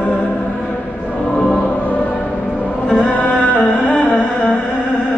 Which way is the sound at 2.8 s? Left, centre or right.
Centre.